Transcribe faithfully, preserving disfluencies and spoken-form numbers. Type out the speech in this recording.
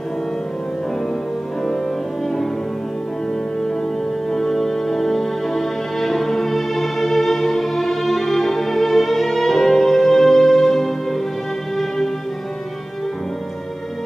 (no speech)